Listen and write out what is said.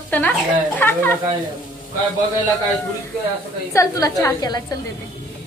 ना. नाही, एवढं काय काय बघायला काय थोडीच काय असं काही. चल, तुला चहा केला, चल देते.